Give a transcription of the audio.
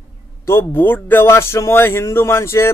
তো ভোট দেওয়ার সময় হিন্দু মানুষে।